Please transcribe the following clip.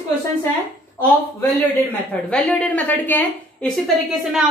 Questions हैं of value added method. Value added method क्या है, इसी तरीके से मैं।